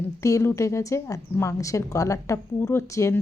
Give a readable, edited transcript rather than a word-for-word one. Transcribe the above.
তেল উঠে গেছে আর মাংসের কালারটা পুরো চেঞ্জ।